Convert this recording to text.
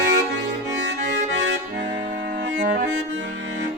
(no speech)